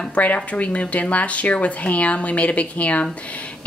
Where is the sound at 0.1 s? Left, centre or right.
Left.